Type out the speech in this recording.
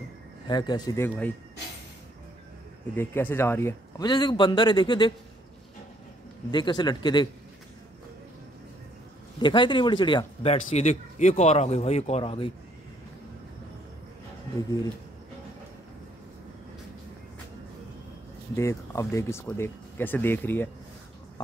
है कैसी, देख भाई ये देख कैसे जा रही है। अब जैसे बंदर है, देखियो, देख देख कैसे लटके, देख देखा इतनी बड़ी चिड़िया बैठ सी, देख एक और आ गई भाई, एक और आ गई, देख ये देख, अब देख इसको, देख कैसे देख रही है।